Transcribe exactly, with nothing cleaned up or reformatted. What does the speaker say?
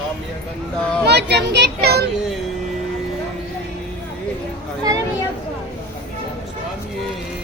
மோட்சம் கிட்டும். சுவாமியே.